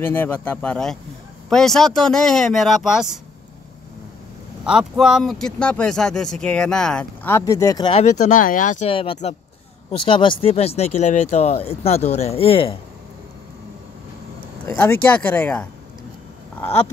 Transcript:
भी नहीं बता पा रहा है। पैसा तो नहीं है मेरा पास, आपको हम कितना पैसा दे सकेगा ना, आप भी देख रहे हैं। अभी तो ना यहाँ से मतलब उसका बस्ती पहुँचने के लिए भी तो इतना दूर है ये, तो अभी क्या करेगा आप?